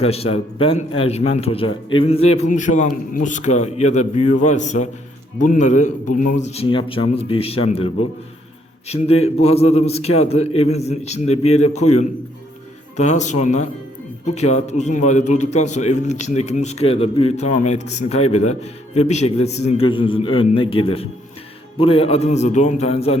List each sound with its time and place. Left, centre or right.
0.0 s a man's voice: left
9.2 s a man's voice: left